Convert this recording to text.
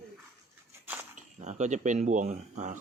นะก็จะเป็นบ่วง